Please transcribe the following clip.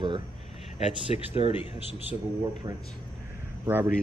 At 6:30. There's some Civil War prints. Robert E.